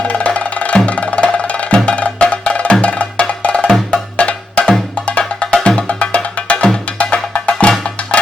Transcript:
(no speech)